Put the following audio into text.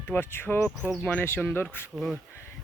দেখতে পাচ্ছ খুব মানে সুন্দর।